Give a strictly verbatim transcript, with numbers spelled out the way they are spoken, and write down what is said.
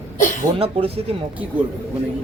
বন্যা পরিস্থিতি কি করবে ওখানে?